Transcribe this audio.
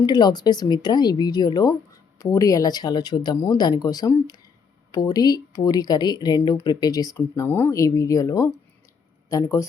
Logs by Sumitra. ఈ వీడియోలో పూరి ఎలా చేయాలో చూద్దాము. దానికోసం పూరి కర్రీ రెండు ప్రిపేర్ చేసుకుంటున్నాము ఈ వీడియోలో. దానికోసం.